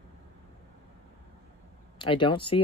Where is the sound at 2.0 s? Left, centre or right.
Centre.